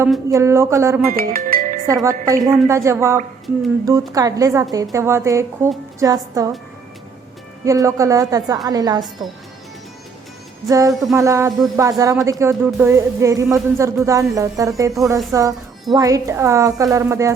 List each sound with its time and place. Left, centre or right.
0.0 s speech: centre
1.1 s music: right
2.0 s speech: centre
7.6 s speech: centre
10.7 s speech: centre